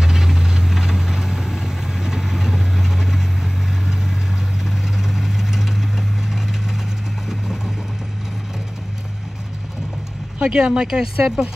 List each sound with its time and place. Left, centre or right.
0.0 s vehicle: centre
10.4 s speech: centre